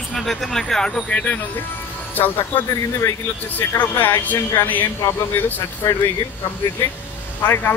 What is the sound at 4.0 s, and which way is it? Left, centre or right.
Speech, left.